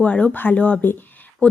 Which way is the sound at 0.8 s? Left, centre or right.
Left.